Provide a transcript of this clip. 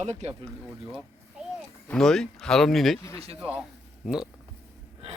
Balık yapıyor oluyor. Ney? Haram nîne? No.